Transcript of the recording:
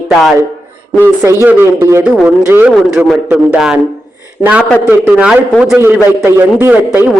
நீ செய்ய வேண்டியது ஒன்றே ஒன்று மட்டும்தான். 48 நாள் பூஜையில் வைத்த எந்திரத்தை.